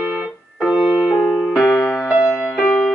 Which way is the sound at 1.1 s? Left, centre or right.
Centre.